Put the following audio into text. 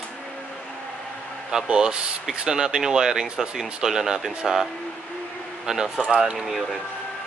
Tapos, fix na natin yung wiring, tapos install na natin sa kaha ni Mio Red.